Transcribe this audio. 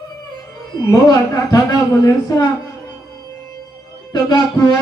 મવા નાથાના મલેસા ટકા.